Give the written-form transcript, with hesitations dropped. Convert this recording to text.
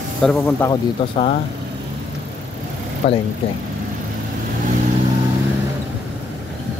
Pero pupunta ako dito sa palengke.